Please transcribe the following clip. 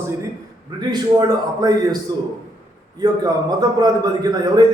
British వాళ్ళు apply చేస్తూ ఈ యొక్క మత ప్రాతిపదికన ఎవరైతే